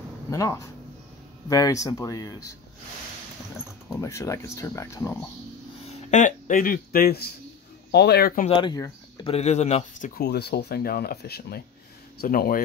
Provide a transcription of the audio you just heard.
And then off. Very simple to use. And then we'll make sure that gets turned back to normal. And all the air comes out of here, but it is enough to cool this whole thing down efficiently. So don't worry.